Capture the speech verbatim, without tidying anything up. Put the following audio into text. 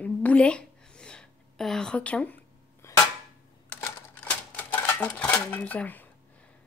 Boulet, euh, requin. Après, nous avons.